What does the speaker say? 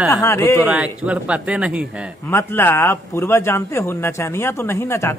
कहाँ रे? वो तोरा एक्चुअल पते नहीं है। मतलब पूर्वज जानते हो, नचनिया तो नहीं नचाते।